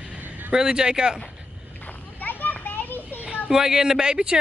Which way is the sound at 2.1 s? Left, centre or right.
Left.